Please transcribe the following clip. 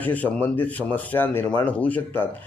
संबंधित समस्या निर्माण होऊ शकतात.